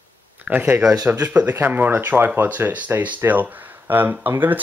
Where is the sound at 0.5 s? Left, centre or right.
Right.